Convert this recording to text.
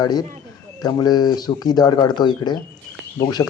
डाळीत, त्यामुळे सुकी डाळ काढतो इकडे. बघू शकता.